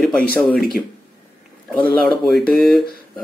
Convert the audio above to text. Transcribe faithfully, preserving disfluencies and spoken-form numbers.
പൈസ മേടിക്കും. അപ്പോൾ നിങ്ങൾ അവിടെ പോയിട്ട്.